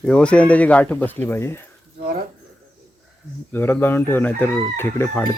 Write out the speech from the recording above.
व्यवस्थित त्याची गाठ बसली पाहिजे. जोरात बांधून ठेव, नाही तर खेकडे फाड.